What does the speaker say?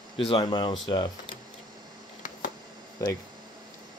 Design my own stuff. Like,